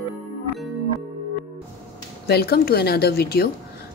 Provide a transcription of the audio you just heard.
Welcome to another video.